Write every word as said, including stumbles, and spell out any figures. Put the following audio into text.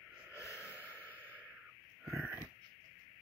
All right.